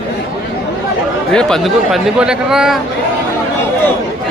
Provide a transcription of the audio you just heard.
ఏ పంది కోళ్ళు ఎక్కడరా?